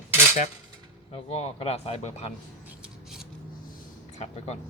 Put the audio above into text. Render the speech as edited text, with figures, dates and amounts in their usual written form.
มีแป๊บ แล้วก็กระดาษทรายเบอร์พัน ขัดไปก่อน